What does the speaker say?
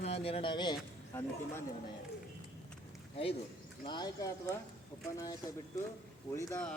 ನಿರ್ಣಯವೇ ಅಂತಿಮ ನಿರ್ಣಯ. 5, ನಾಯಕ ಅಥವಾ ಉಪನಾಯಕ ಬಿಟ್ಟು ಉಳಿದ.